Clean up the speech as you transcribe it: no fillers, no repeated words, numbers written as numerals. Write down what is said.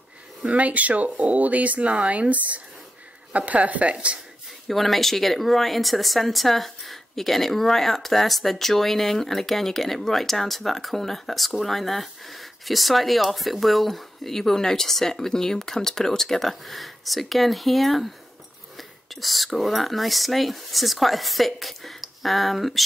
Make sure all these lines are perfect. You want to make sure you get it right into the center. You're getting it right up there so they're joining, and again you're getting it right down to that corner, that score line there. If you're slightly off, you will notice it when you come to put it all together. So again here, just score that nicely. This is quite a thick